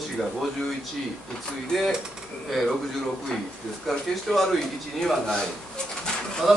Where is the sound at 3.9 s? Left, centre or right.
Centre.